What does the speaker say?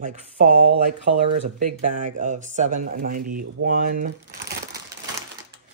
Like fall, like colors, a big bag of $7.91.